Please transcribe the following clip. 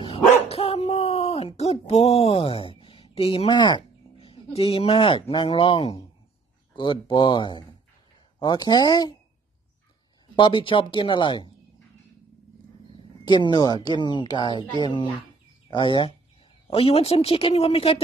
Oh, come on. Good boy. ดีมาก ดีมากนั่งลง Good boy. Okay. บอบบี้ชอบกินอะไร กินเนื้อกินไก่กินอะไร Oh, you want some chicken? You want me to go?